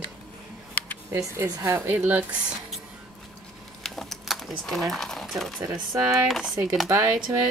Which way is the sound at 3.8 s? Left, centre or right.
Centre.